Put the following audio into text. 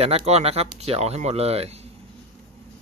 หน้าก้อนนะครับ เขี่ยออกให้หมดเลย